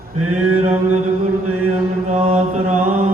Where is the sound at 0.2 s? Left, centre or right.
Right.